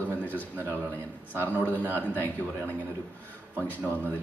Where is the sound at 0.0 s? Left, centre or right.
Left.